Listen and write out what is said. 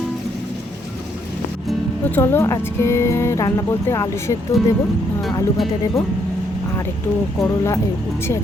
তো চলো আজকে রান্না বলতে আলু সেদ্ধ দেবো, আলু ভাতে দেবো, আর একটু করলা উচ্ছে।